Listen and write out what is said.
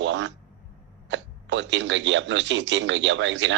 วง โปรตีนก็เหยียบ นิ้วชี้ตีนก็เหยียบไว้จังซี่นะ